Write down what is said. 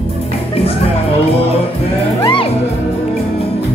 It's now or never.